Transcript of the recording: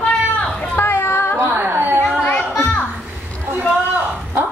예뻐요. 고마워요. 예뻐. 어?